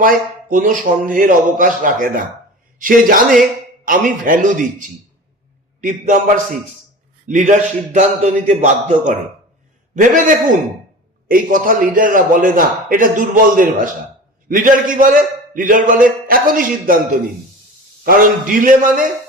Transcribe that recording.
কোনো সন্দেহের অবকাশ রাখে না। সে জানে আমি ভ্যালু দিচ্ছি। টিপ নাম্বার 6, লিডার সিদ্ধান্ত নিতে বাধ্য করে। ভেবে দেখুন, এই কথা লিডাররা বলে না, এটা দুর্বলদের ভাষা। লিডার কি বলে? লিডার বলে এখনই সিদ্ধান্ত নিন, কারণ ডিলে মানে